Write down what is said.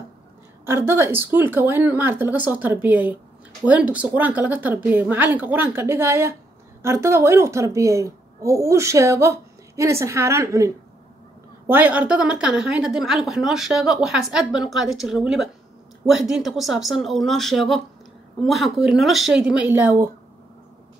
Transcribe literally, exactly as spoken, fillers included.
Ardada iskuulka waa in maarata laga soo tarbiyeeyo, waa in dugsi qur-aanka laga tarbiyeeyo. Macalinka qur-aanka dhigaaya ardada waa inuu tarbiyeeyo oo uu sheego inaysan xaaraan cunin. Waayo ardada markaan ahayn, haddii macalinka wax noo sheego, waxaas aad baan u qaadan jirna. Weliba wax diinta ku saabsan oo noo sheego, waxaan ku yidhi noloshaydii ma ilaawo.